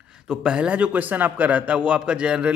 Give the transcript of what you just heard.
तो पहला जो क्वेश्चन आपका रहता है वो आपका जनरली।